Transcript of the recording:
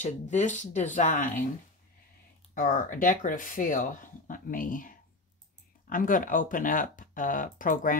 To this design or a decorative fill, I'm going to open up a program.